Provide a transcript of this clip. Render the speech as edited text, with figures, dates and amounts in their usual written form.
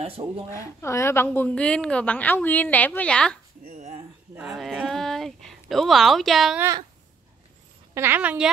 Sụ luôn đó. Trời ơi, bạn quần jean rồi bạn áo jean đẹp quá vậy. Trời ơi, đủ bộ hết trơn á. Hồi nãy mang.